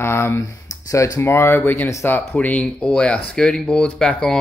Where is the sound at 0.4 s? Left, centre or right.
Left.